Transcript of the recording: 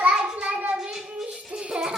Ein kleiner Mini-Stern.